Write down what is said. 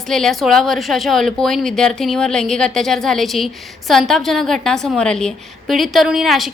असलेल्या 16 वर्षाच्या अल्पवयीन विद्यार्थिनीवर लैंगिक अत्याचार झाल्याची संतापजनक घटना समोर आली आहे. पीडित तरुणी नाशिक.